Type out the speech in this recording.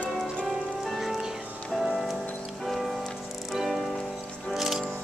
Not yet.